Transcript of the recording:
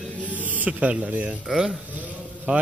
Süperler ya. He?